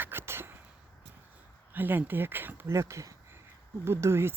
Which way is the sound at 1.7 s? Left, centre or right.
Right.